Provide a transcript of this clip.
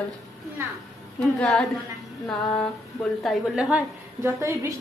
না। গা না বল, তাই বললে হয়? যতই বৃষ্টি।